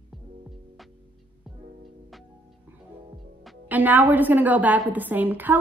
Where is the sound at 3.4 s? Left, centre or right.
Centre.